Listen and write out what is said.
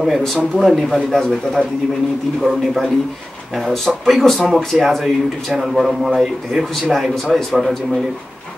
तपाईँहरू सम्पूर्ण नेपाली दाजुभाइ तथा दिदीबहिनी, 3 करोड नेपाली सबैको समक्ष आज यो युट्युब च्यानलबाट मलाई धेरै खुसी लागेको छ। यसबाट चाहिँ मैले।